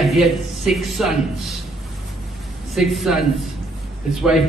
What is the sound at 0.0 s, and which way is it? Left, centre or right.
Speech, centre.